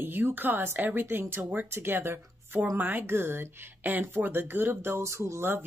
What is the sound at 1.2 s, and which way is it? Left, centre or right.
Speech, right.